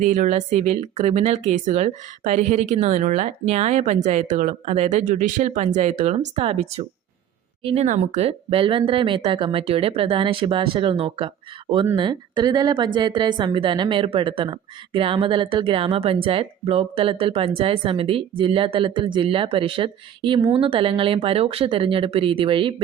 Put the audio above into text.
രീതിയിലുള്ള civil, criminal കേസുകൾ പരിഹരിക്കുന്നതിനുള്ള ന്യായ പഞ്ചായത്തുകളും, അതായത് ജുഡീഷ്യൽ പഞ്ചായത്തുകളും സ്ഥാപിച്ചു. ഇനി നമുക്ക് ബൽവന്ത്റായ് മേത്ത കമ്മിറ്റിയുടെ പ്രധാന ശുപാർശകൾ നോക്കാം. 1. ത്രിതല പഞ്ചായത്ത് രാജ് സംവിധാനം ഏർപ്പെടുത്തണം. ഗ്രാമതലത്തിൽ ഗ്രാമപഞ്ചായത്ത്, ബ്ലോക്ക് തലത്തിൽ പഞ്ചായത്ത് സമിതി, ജില്ലാ തലത്തിൽ ജില്ലാ പരിഷത്ത്, ഈ മൂന്ന് തലങ്ങളെയും പരോക്ഷ തെരഞ്ഞെടുപ്പ് രീതി വഴി.